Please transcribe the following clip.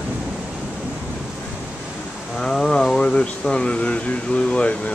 I don't know, where there's thunder, there's usually lightning.